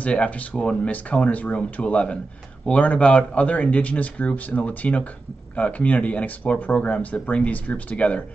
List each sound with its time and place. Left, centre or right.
0.0 s speech: left